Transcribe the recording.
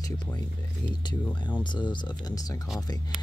2.82 ounces of instant coffee.